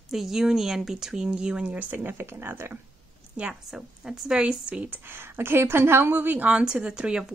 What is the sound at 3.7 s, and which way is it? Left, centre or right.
Speech, centre.